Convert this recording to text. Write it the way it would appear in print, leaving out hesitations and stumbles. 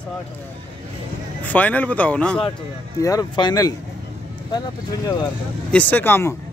Final बताओ ना। 60,000। यार, फाइनल। पहला 55,000। इससे कम।